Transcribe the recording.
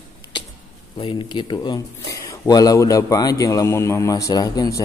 Lain kitu. Walau dafa jeung lamun mamasrahkeun.